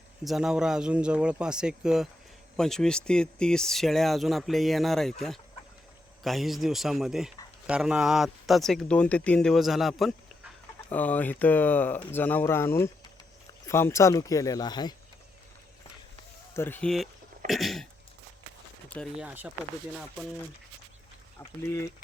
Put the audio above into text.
जनावरं अजून जवळपास एक 25 ते 30 शेळ्या अजून आपल्या येणार आहेत त्या काहीच दिवसामध्ये, कारण आत्ताच एक 2 ते 3 दिवस झाला आपण इथं जनावरं आणून फार्म चालू केलेला आहे. तर हे अशा पद्धतीनं आपण आपली.